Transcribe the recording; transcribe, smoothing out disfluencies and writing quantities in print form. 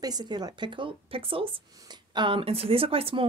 Basically like pixels. And so these are quite small.